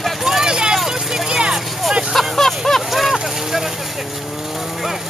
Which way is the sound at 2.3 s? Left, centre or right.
Centre.